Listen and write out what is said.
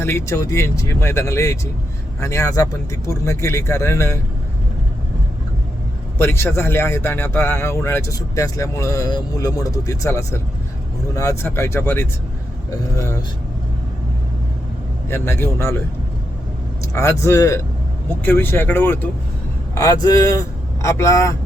झाली इच्छा होती यांची मैदानाला यायची आणि आज आपण ती पूर्ण केली, कारण परीक्षा झाल्या आहेत आणि आता उन्हाळ्याच्या सुट्ट्या असल्यामुळं मुलं म्हणत होती चला सर, म्हणून आज सकाळच्या बरीच यांना घेऊन आलोय. आज मुख्य विषयाकडे वळतो. आज आपला.